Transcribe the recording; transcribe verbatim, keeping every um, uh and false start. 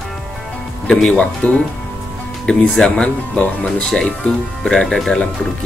Demi waktu, demi zaman bahwa manusia itu berada dalam kerugian.